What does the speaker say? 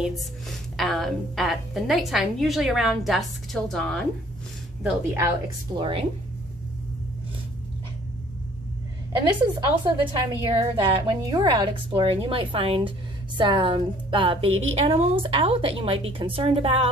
At the nighttime, usually around dusk till dawn, they'll be out exploring. And this is also the time of year that when you're out exploring, you might find some baby animals out that you might be concerned about.